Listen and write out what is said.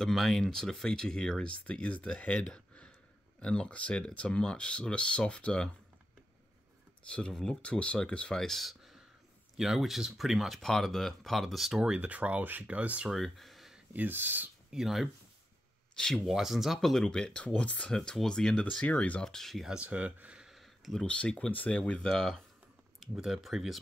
The main sort of feature here is the head, and like I said, it's a much sort of softer sort of look to Ahsoka's face, you know, which is pretty much part of the story. The trial she goes through is, you know, she wisens up a little bit towards the end of the series after she has her little sequence there with her previous